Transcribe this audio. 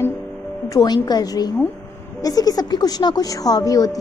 Drawing कर रही हूँ। जैसे कि सबकी कुछ ना कुछ हॉबी होती।